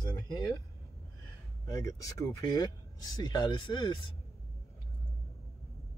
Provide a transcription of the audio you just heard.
In here, I get the scoop here. See how this is.